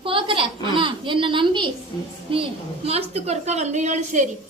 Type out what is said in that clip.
போக்குற. ஆனா என்ன நம்பி நீ மாசத்துக்கு ஒருக்கா வந்தீங்களும் சரி.